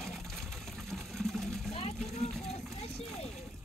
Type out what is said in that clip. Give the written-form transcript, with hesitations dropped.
بعد رو غصه.